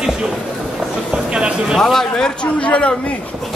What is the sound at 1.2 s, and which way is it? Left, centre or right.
Speech, right.